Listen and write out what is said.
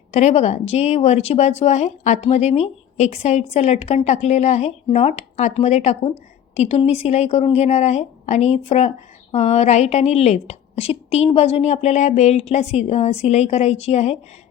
तर हे बघा, जी वरची बाजू आहे आतमध्ये मी एक साईडचं लटकन टाकलेलं आहे, नॉट आतमध्ये टाकून तिथून मी सिलाई करून घेणार आहे. आणि राईट आणि लेफ्ट अशी तीन बाजूनी आपल्याला ह्या बेल्टला सिलाई करायची आहे.